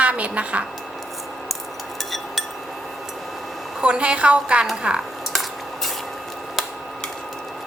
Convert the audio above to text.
5 เม็ดนะคะ คนให้เข้ากันค่ะ